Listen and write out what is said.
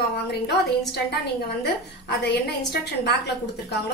வாங்குறீங்களோ அதை இன்ஸ்டன்டா நீங்க வந்து அதை என்ன இன்ஸ்ட்ரக்ஷன் பேக்ல கொடுத்துருக்காங்களோ.